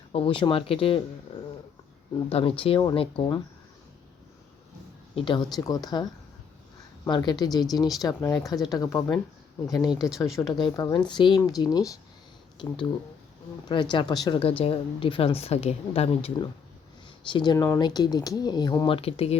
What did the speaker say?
অবশ্য মার্কেটে দামের চেয়ে অনেক কম, এটা হচ্ছে কথা। মার্কেটে যে জিনিসটা আপনারা 1000 টাকা পাবেন, এখানে এটা 600 টাকায় পাবেন, সেম জিনিস, কিন্তু প্রায় 400-500 টাকা ডিফারেন্স থাকে দামের জন্য। সেই জন্য অনেকেই দেখি এই হোম মার্কেট থেকে।